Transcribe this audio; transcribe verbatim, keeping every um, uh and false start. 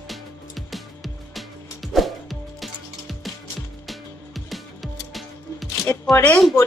এরপরে।